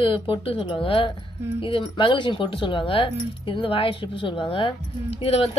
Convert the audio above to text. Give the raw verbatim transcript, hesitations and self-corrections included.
பொட்டு சொல்லுவாங்க, இது மங்களட்சுமி பொட்டு சொல்லுவாங்க, இது வந்து வாய் ஸ்ட்ரிப்பு சொல்லுவாங்க. இதில் வந்து.